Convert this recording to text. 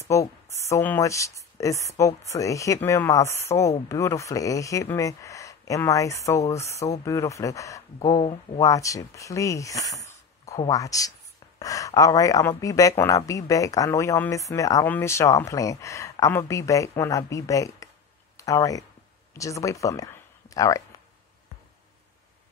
Spoke so much. It hit me in my soul beautifully. It hit me in my soul so beautifully. Go watch it, please. Go watch it. All right, I'm going to be back when I be back. I know y'all miss me. I don't miss y'all. I'm playing. I'm going to be back when I be back. All right. Just wait for me. All right.